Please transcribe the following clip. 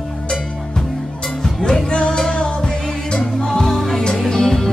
Wake up in the morning.